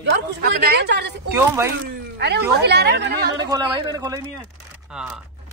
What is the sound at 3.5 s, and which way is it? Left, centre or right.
A man's voice, centre.